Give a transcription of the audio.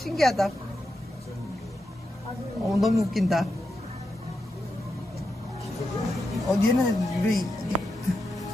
신기하다. 너무 웃긴다. 얘는 왜.